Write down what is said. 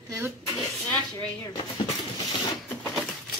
They're actually right here.